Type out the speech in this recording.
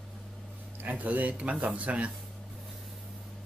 Ăn thử đi cái mắm cần sao nha.